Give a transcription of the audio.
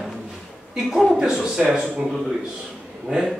E como ter sucesso com tudo isso? Né?